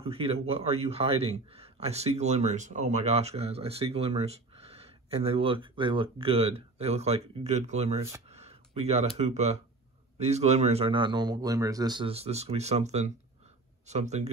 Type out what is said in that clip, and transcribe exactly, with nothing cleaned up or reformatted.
Makuhita, what are you hiding? I see glimmers. Oh my gosh, guys, I see glimmers. And they look, they look good. They look like good glimmers. We got a Hoopa. These glimmers are not normal glimmers. This is, this is gonna be something, something good.